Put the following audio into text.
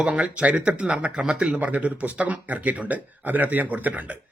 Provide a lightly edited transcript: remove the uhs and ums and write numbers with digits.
ചരിത്രത്തിൽ നടന്ന ക്രമത്തിൽ എന്ന് പറഞ്ഞിട്ടൊരു പുസ്തകം ഇറക്കിയിട്ടുണ്ട്. അതിനകത്ത് ഞാൻ കൊടുത്തിട്ടുണ്ട്.